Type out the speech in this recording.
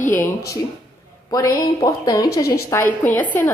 Ambiente. Porém, é importante a gente estar aí conhecendo.